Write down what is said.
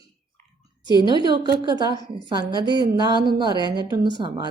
ചിനു ലൂക്കൊക്കെ ഇതാ സംഗതി എന്നാന്നൊന്നും അറിയാഞ്ഞിട്ടൊന്ന്.